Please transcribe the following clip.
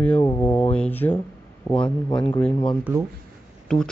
Voyager, one green, one blue, two.